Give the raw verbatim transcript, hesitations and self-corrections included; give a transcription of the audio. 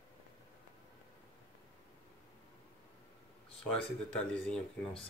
Só esse detalhezinho que não sai.